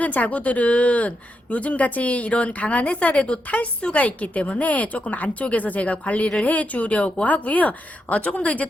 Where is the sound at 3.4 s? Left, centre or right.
Left.